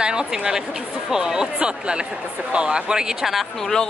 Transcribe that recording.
עדיין רוצים ללכת לספורה, רוצות ללכת לספורה. בוא נגיד שאנחנו לא.